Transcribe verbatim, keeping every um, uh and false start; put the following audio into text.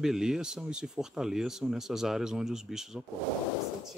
Estabeleçam e se fortaleçam nessas áreas onde os bichos ocorrem.